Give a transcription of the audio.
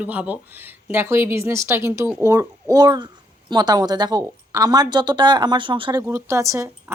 ভাবো। দেখো এই বিজনেসটা কিন্তু ওর মতামতে, দেখো আমার যতটা আমার সংসারে গুরুত্ব আছে।